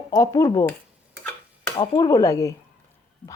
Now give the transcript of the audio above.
অপূর্ব অপূর্ব লাগে।